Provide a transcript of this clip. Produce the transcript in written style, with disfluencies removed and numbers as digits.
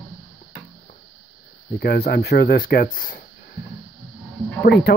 Because I'm sure this gets pretty